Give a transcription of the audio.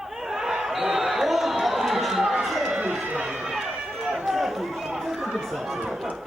О, отлично, оце отлично. Оце отлично, це компенсація.